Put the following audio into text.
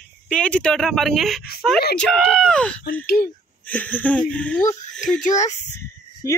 தேஜ் தொடுறான் பாருங்க.